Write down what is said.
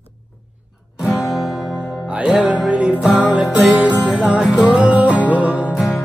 I haven't really found a place that I call home.